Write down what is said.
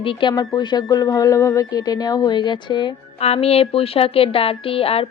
এদিকে আমার পুঁইশাকগুলো ভালোভাবে কেটে নেওয়া হয়ে গেছে। আমি এই পুঁইশাকের ডাঁটি আর